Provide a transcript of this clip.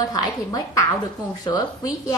Cơ thể thì mới tạo được nguồn sữa quý giá.